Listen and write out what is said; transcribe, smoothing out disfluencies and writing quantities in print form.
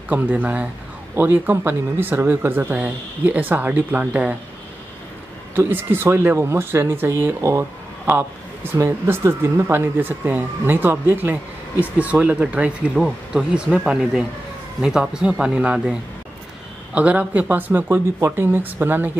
कम देना है और ये कम पानी में भी सर्वाइव कर जाता है। ये ऐसा हार्डी प्लांट है। तो इसकी सॉइल है वो मस्त रहनी चाहिए और आप इसमें 10-10 दिन में पानी दे सकते हैं। नहीं तो आप देख लें इसकी सॉइल अगर ड्राई फील हो तो ही इसमें पानी दें, नहीं तो आप इसमें पानी ना दें। अगर आपके पास में कोई भी पॉटिंग मिक्स बनाने के